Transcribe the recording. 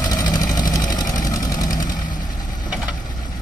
(no speech)